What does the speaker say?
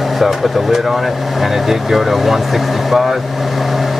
So I put the lid on it and it did go to 165.